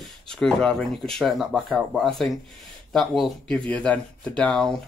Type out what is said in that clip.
Screwdriver and you could straighten that back out, but I think that will give you then the down.